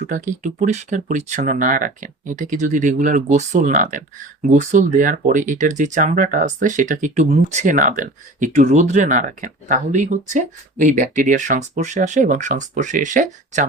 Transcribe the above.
পশুটাকে একটু পরিষ্কার পরিচ্ছন্ন না রাখেন, এটাকে যদি রেগুলার গোসল না দেন, গোসল দেওয়ার পরে এটার যে চামড়াটা আছে সেটাকে একটু মুছে না দেন, একটু রোদ্রে না রাখেন, তাহলেই হচ্ছে এই ব্যাকটেরিয়ার সংস্পর্শে আসে এবং সংস্পর্শে এসে চামড়া।